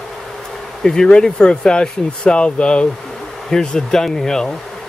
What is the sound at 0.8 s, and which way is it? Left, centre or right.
Speech, centre.